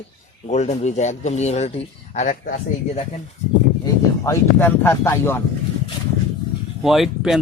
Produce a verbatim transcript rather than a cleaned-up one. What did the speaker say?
Golden Reza একদম নিয়ে variety. আর একটা আছে, এই যে দেখেন, এই যে white panther Taiwan. White.